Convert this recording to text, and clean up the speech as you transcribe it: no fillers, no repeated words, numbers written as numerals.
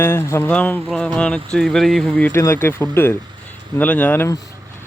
റമദാൻ പ്രമാണിച്ച് ഇവർ ഈ വീട്ടിൽ നിന്നൊക്കെ ഫുഡ് തരും. ഇന്നലെ ഞാനും